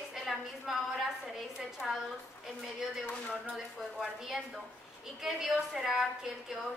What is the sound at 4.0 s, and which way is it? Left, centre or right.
A woman's voice, centre.